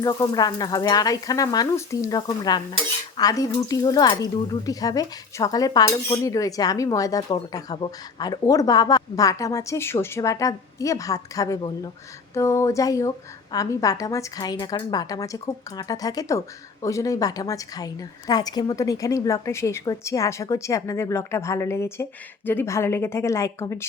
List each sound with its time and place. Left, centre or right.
0.0 s speech: centre